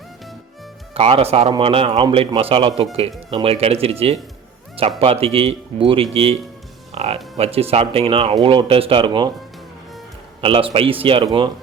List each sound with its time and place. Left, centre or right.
0.9 s speech: right
4.9 s speech: right
10.4 s speech: centre